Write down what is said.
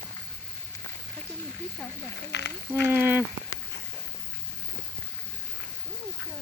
เขาจะมีที่ชาร์จแบตใช่ไหม อืม